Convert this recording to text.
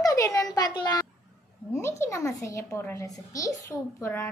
அது என்னன்னு பார்க்கலாம். இன்னைக்கு நம்ம செய்ய போகிற ரெசிபி சூப்பரான.